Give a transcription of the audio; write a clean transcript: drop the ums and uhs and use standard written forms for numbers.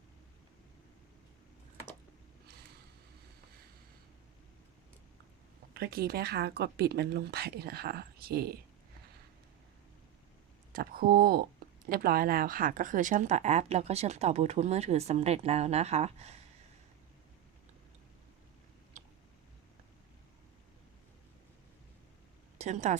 เมื่อกี้แม่ค้ากดปิดมันลงไปนะคะโอเค จับคู่เรียบร้อยแล้วค่ะ ก็คือเชื่อมต่อแอป แล้วก็เชื่อมต่อบลูทูธมือถือสำเร็จแล้วนะคะ เชื่อมต่อ